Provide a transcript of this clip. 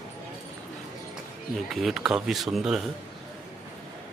ये गेट काफ़ी सुंदर है।